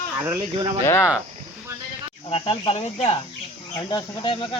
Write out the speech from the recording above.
ಅದರಲ್ಲಿ ಜೀವನ. ರಟ್ಟಲ್ಲಿ ಬಲವಿದ್ದ ಕಂಡು ಮಗ.